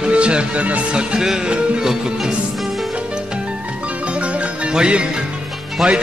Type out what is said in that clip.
Hiç ayaklarına sakın dokunmasın. Payım, pay.